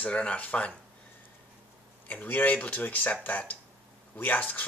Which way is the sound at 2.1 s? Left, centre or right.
Left.